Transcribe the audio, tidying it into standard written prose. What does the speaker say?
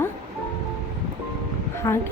ಹಾಗೆ.